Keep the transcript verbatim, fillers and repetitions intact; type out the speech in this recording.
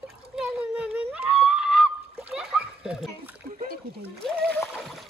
No, no, no, no, no.